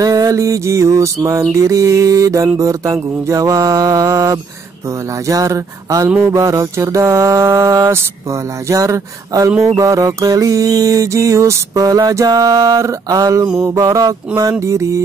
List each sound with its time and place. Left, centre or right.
0.0 s mantra: right
1.6 s music: right
6.0 s mantra: right
6.3 s mantra: right
9.6 s music: right
12.8 s mantra: right
13.7 s music: right
14.6 s mantra: right